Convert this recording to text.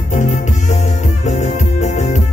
(no speech)